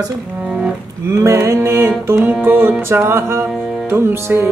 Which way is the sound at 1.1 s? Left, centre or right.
Right.